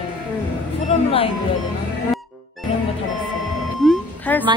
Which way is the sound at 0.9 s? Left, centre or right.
Centre.